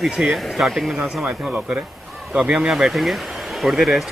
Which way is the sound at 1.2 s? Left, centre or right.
Right.